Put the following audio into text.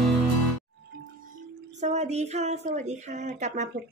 สวัสดีค่ะ สวัสดีค่ะ กลับมาพบ